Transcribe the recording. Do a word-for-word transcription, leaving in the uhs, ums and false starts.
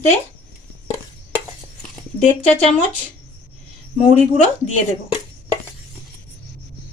দেড় চা চামচ মৌরি গুঁড়ো দিয়ে দেব।